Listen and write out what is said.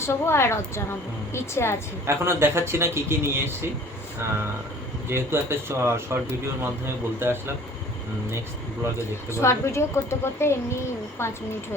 বসাবো আর রথ জানাবো, ইচ্ছে আছে। এখন আর দেখাচ্ছি না কি কি নিয়ে এসেছি, যেহেতু একটা শর্ট ভিডিওর মাধ্যমে বলতে আসলাম, নেক্সট ব্লগে দেখতে পারবে। শর্ট ভিডিও করতে করতে এমনি 5 মিনিট হয়ে।